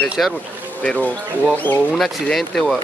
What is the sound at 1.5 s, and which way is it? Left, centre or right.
Speech, left.